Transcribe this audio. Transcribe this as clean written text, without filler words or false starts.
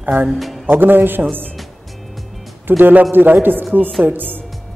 And organizations to develop the right skill sets.